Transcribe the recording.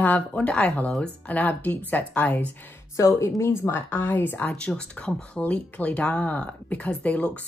I have under eye hollows and I have deep set eyes. So it means my eyes are just completely dark because they look